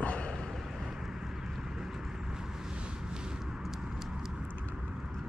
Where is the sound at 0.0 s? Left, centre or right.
Left.